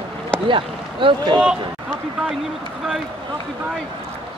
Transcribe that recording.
Ja, oké. Stapje bij, niemand op twee. Stapje bij.